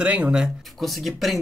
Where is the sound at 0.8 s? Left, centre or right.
Centre.